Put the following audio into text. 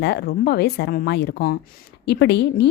ரொம்பவே சிரமமாக இருக்கும். இப்படி.